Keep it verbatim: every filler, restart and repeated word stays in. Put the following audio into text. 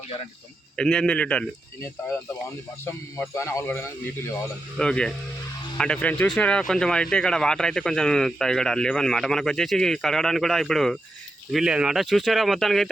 Guarantee ఇస్తాం. ఎనిమిది ఎనిమిది లీటర్లు. తినే తాగేదంతా బాగుంది. వర్షం పడుతుందని ఆవులు కడగడానికి నీటు లేవు ఆవులు అంతే. ఓకే, అంటే ఫ్రెండ్స్ చూసినారా, కొంచెం అయితే ఇక్కడ వాటర్ అయితే కొంచెం ఇక్కడ లేవన్నమాట. మనకు వచ్చేసి కడగడానికి కూడా ఇప్పుడు వీల్లేదు అనమాట. చూసినారా మొత్తానికి అయితే.